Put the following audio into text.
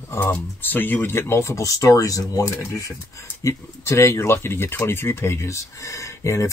So you would get multiple stories in one edition. Today, you're lucky to get 23 pages. And if